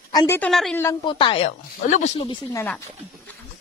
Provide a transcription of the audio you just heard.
Andito na rin lang po tayo. Lubos-lubisin na natin.